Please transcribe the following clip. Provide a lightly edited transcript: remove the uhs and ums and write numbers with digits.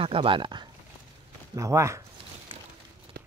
Các bạn ạ. Là hoa.